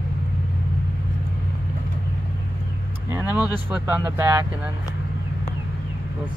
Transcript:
And then we'll just flip on the back and then we'll